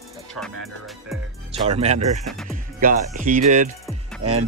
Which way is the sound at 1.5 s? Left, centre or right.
Centre.